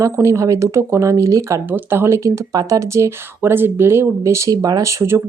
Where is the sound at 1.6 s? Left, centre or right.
Right.